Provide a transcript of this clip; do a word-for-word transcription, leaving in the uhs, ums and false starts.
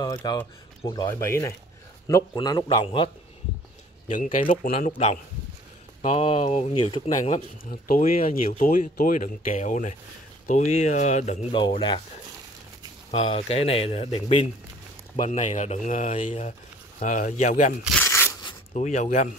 Cho quân đội Mỹ này. Nút của nó nút đồng hết, những cái nút của nó nút đồng, nó nhiều chức năng lắm. Túi nhiều túi, túi đựng kẹo này, túi đựng đồ đạc, à, cái này là đèn pin, bên này là đựng uh, uh, dao găm, túi dao găm.